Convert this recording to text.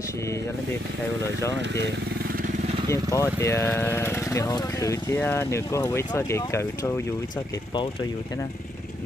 Thì lên đây khai lời gió thì nhưng có thì nếu họ khử thì nếu có với cho cái cỡ cho dù cho cái bao cho dù thế nào.